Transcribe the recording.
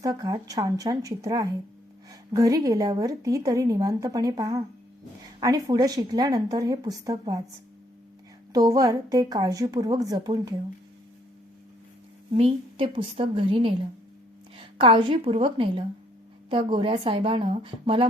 पुस्तकात छान छान चित्र आहेत. घरी गेल्यावर ती तरी निवांतपणे पहा आणि पुढं शिकल्यानंतर हे पुस्तक वाच. तोवर ते काळजीपूर्वक जपून ठेव. मी ते पुस्तक घरी नेलं, काळजीपूर्वक नेलं. त्या गोऱ्या साहेबानं मला.